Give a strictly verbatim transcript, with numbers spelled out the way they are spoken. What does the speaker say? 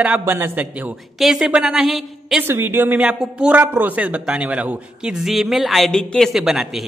आप बना सकते हो। कैसे बनाना है इस वीडियो में मैं आपको पूरा प्रोसेस बताने वाला हूँ कि जीमेल आईडी कैसे बनाते हैं।